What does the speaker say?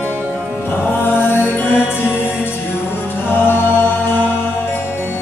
My gratitude heart.